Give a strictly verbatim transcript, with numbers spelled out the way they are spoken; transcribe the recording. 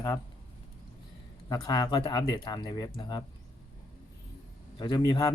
ครับ ราคาก็จะอัปเดตตามในเว็บนะครับ เดี๋ยวจะมีภาพ